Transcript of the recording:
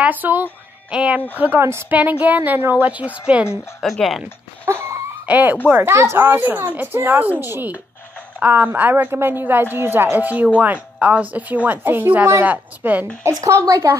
Castle and click on spin again, and it'll let you spin again. It works. It's awesome. It's an awesome cheat. I recommend you guys use that if you want things out of that spin. It's called like a